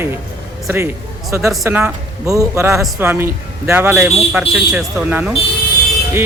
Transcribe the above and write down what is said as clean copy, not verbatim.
శ్రీ సుదర్శన భూ వరాహస్వామి దేవాలయము పరిచయం చేస్తూ ఉన్నాను. ఈ